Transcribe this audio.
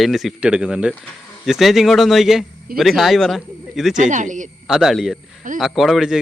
എന്നെ സ്വിഫ്റ്റ് എടുക്കുന്നുണ്ട്. ജിസ്ന ചേച്ചി ഇങ്ങോട്ടൊന്ന് നോക്കിയേ, ഒരു ഹായ് പറ. ഇത് ചേച്ചി, അത് അളിയൻ. ആ കൊട പിടിച്ച്.